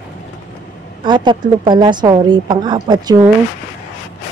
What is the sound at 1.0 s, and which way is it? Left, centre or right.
A woman's voice, centre.